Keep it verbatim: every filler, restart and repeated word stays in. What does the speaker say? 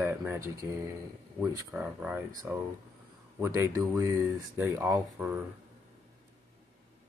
Black magic and witchcraft, right? So what they do is they offer.